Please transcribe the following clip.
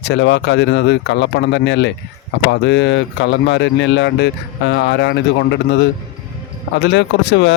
ചിലവാക്കാതിരുന്നത് കള്ളപ്പണം തന്നെയല്ലേ? അപ്പോൾ അത് കള്ളന്മാർ തന്നെയല്ലാണ്ട് ആരാണിത് കൊണ്ടിടുന്നത്? അതിനെക്കുറിച്ച്.